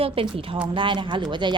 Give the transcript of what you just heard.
อกเป็นสีทองได้นะคะ หรือว่าจะ